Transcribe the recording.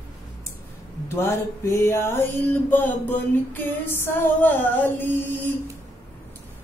द्वार पे आइल बाबन के सवाली।